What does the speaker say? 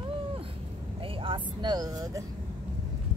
They are snug.